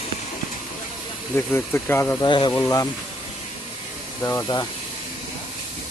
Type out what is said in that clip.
দেখতে দেখতে কাটাটা হ্যাঁ বললাম দেওয়াটা।